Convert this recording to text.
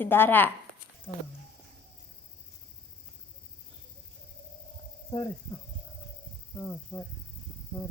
ಇದ್ದಾರೆ. ಹಾಂ, ಸರಿ, ಹಾಂ, ಸರಿ ಸರಿ.